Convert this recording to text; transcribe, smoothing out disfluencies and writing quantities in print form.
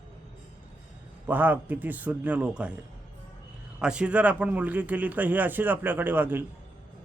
पहा किती सुज्ञ लोक आहेत. अशी जर आपण मुलगी केली तर ही अशीच आपल्याकडे वागेल.